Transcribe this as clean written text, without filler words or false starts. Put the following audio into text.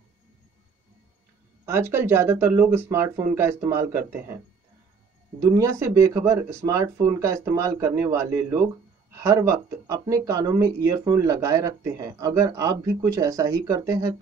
आजकल ज़्यादातर लोग स्मार्टफोन का इस्तेमाल करते हैं। दुनिया से बेखबर स्मार्टफोन का इस्तेमाल करने वाले लोग हर वक्त अपने कानों में ईयरफोन लगाए रखते हैं। अगर आप भी कुछ ऐसा ही करते हैं।